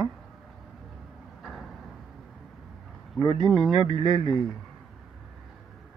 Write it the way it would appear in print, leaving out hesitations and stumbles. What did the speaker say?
Glody Mignon Bilele.